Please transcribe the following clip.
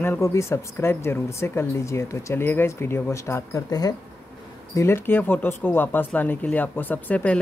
Channel को भी subscribe जरूर से कर लीजिए। तो चलिए गाइस, वीडियो को स्टार्ट करते हैं। डिलीट किए फ़ोटोज़ को वापस लाने के लिए आपको सबसे पहले